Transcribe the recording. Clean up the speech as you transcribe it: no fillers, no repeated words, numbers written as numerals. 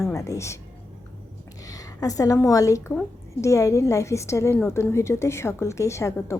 বাংলাদেশ। আসসালামু আলাইকুম, ডি আইরিন লাইফস্টাইলের নতুন ভিডিওতে সকলকেই স্বাগত।